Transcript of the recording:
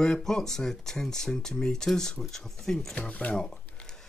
Airpots, they're 10 centimeters, which I think are about